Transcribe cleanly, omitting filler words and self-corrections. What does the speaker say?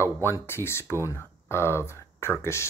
1 teaspoon of Turkish